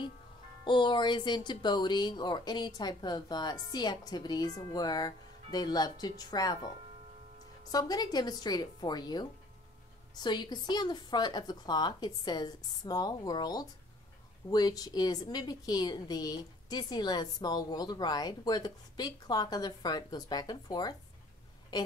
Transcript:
Or is into boating or any type of sea activities where they love to travel. So I'm going to demonstrate it for you. So you can see on the front of the clock it says Small World, which is mimicking the Disneyland Small World ride, where the big clock on the front goes back and forth. It